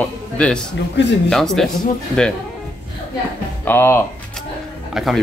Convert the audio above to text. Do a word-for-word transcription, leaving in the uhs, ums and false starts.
This downstairs? There. Ah, I can't be.